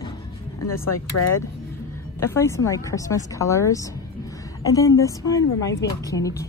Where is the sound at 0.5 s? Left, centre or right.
Left.